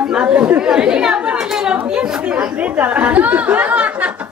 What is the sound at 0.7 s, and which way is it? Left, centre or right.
Chatter, centre.